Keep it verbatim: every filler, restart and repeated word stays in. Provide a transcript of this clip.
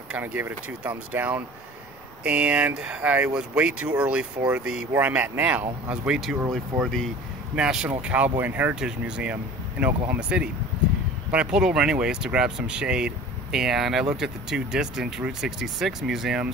Kind of gave it a two thumbs down. And I was way too early for the, where I'm at now, I was way too early for the National Cowboy and Heritage Museum in Oklahoma City. But I pulled over anyways to grab some shade, and I looked at the two distant Route sixty-six museums.